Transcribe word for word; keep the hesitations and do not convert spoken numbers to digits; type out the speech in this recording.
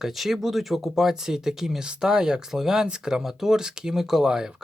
Чи будуть в окупації такі міста, як Слов'янськ, Краматорськ і Миколаївка?